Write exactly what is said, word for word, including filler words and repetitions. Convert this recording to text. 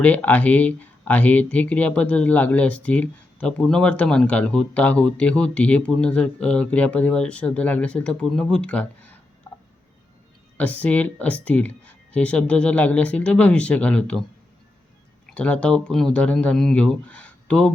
पुढे आहे, आहेत हे क्रियापद जर लागले असतील तर पूर्ण वर्तमानकाल. होता, होते, होती हे पूर्ण जर क्रियापद शब्द लागले असेल तर पूर्ण भूतकाळ. असेल, असतील हे शब्द जर लागले असतील तर भविष्यकाल होतो. चला, आता आपण उदाहरण जाणून घेऊ. तो.